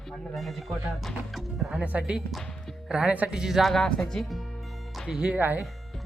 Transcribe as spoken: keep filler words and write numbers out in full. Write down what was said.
अन्नधान्याची कोठार, राहण्यासाठी राहण्यासाठी जी जागा असायची ती ही आहे.